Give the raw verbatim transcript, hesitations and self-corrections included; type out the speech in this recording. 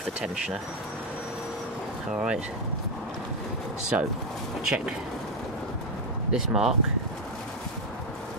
The tensioner. Alright, so check this mark.